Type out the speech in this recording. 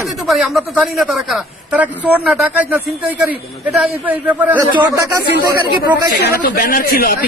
দিতে পারি, আমরা তো জানি না তারা কারা, তারা কি চোর না ডাকাত না ছিনতাইকারী, এটা এই ব্যাপারে চোর ডাকাত ছিনতাইকারী কি প্রকাশ্যে? সেখানে তো ব্যানার ছিল, আপনি।